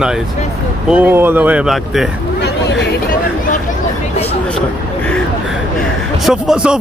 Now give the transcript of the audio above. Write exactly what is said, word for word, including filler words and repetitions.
Nice. All the way back there. So, so.